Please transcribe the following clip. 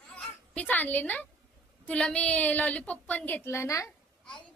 मीच आणली ना तुला, मी लॉलीपॉप पण घेतलं ना.